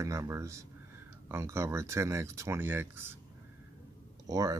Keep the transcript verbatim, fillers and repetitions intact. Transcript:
Numbers, uncover ten X, twenty X, or